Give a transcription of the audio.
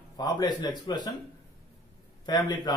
Population explosion, family.